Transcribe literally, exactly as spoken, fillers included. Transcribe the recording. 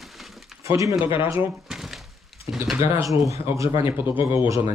Wchodzimy do garażu. W garażu ogrzewanie podłogowe ułożone.